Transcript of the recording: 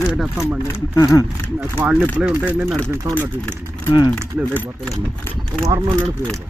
కట్టేస్తామండి, కాళ్ళు నొప్పులే ఉంటాయండి, నడిపిస్తాం నడిపించండి. లేదు అయిపోతుంది, ఒక వారం రోజులు ఫ్రీ అయిపోతుంది.